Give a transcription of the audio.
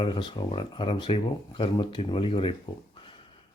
வாழ்க சோமரன். அறம் செய்வோம், கர்மத்தின் வழிகுறைப்போம்.